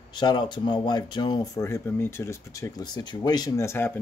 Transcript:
Shout out to my wife Joan for hipping me to this particular situation that's happening.